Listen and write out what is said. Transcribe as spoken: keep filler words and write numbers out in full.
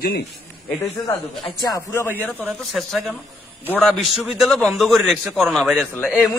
জানি এটা হচ্ছে জাদুঘর। আচ্ছা আপুরা ভাইয়ারা, তোরা তো চেষ্টা কেন? গোটা বিশ্ববিদ্যালয় বন্ধ করে রেখেছে করোনা ভাইরাস। এই।